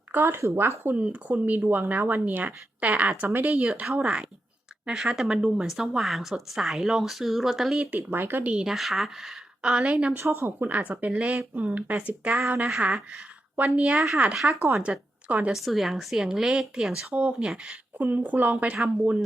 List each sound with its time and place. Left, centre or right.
0.1 s speech: right
0.9 s a woman's voice: right; by 7.8 s centre
7.8 s speech: right
8.1 s speech: right
8.5 s a woman's voice: centre
9.6 s a woman's voice: centre
10.2 s a woman's voice: right
15.5 s a woman's voice: centre
17.9 s speech: right